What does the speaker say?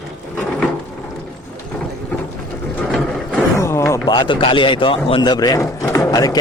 ಬಾತು ಖಾಲಿ ಆಯಿತು ಒಂದೊಬ್ರೆ ಅದಕ್ಕೆ.